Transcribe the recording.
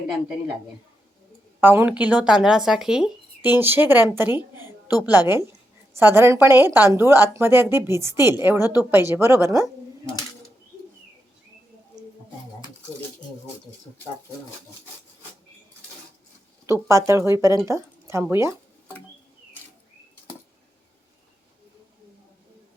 Gram तरी लागेल. 0.75 kilo तांदळासाठी 300 ग्रॅम तरी तूप लागेल. साधारणपणे तांदूळ आतमध्ये अगदी भिजतील एवढं तूप पाहिजे, बरोबर ना? होय. आता ह्याला थोडी हे होऊ दे, तूप पातळ होऊ दे. तूप पातळ होईपर्यंत थांबूया.